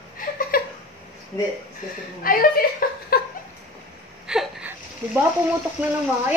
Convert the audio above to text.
Hindi, stop mo. Ayusin. Diba, pumutok na naman.